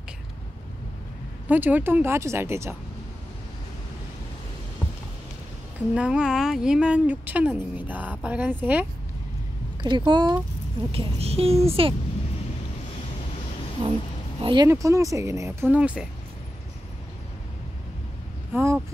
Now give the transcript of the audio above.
이렇게. 노지 활동도 아주 잘 되죠. 금낭화 26,000원입니다. 빨간색. 그리고 이렇게 흰색. 얘는 분홍색이네요. 분홍색.